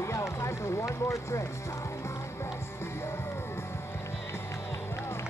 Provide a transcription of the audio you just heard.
We got time for one more trick.